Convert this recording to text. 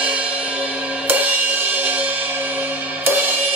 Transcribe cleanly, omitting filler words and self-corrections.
(no speech)